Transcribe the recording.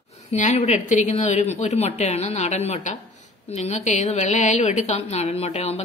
ഞാനിവിടെ എടുത്തിരിക്കുന്നത് ഒരു മുട്ടയാണ്, നാടൻ മുട്ട. നിങ്ങൾക്ക് ഏത് വെള്ളയായാലും എടുക്കാം, നാടൻ മുട്ടയാകുമ്പോൾ.